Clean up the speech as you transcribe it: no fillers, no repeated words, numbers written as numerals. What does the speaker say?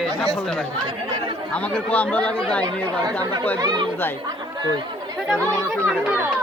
আমাকে কো আমরা লাগে যাই মেয়ের বাড়িতে, আমরা কয়েকজন যাই কই।